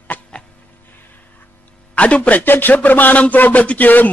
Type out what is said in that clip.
అటు ప్రత్యక్ష ప్రమాణంతో బతికే.